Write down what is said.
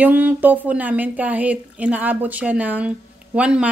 Yung tofu namin, kahit inaabot siya ng 1 month,